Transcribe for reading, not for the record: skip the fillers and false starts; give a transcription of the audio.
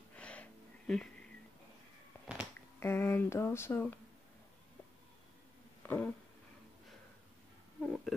And also, oh.